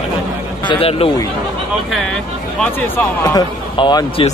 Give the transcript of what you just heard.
现在在录影。 OK，我要介绍吗？好啊，你介绍。